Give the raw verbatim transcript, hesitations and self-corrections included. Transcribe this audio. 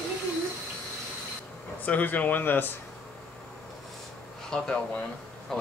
So who's gonna win this? I'll win.